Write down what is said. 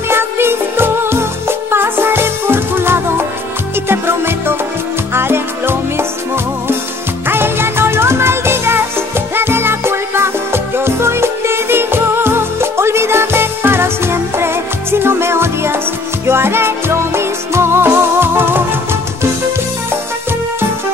Me has visto, pasaré por tu lado y te prometo, haré lo mismo. A ella no lo maldigas, la de la culpa yo soy, te digo, olvídame para siempre, si no me odias, yo haré lo mismo.